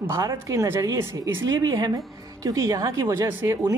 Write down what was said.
भारत के नज़रिए से इसलिए भी अहम है क्योंकि यहाँ की वजह से